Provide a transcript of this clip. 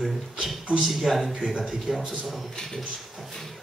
기쁘시게 하는 교회가 되게 하옵소서라고 기도해 주시기 부탁드립니다.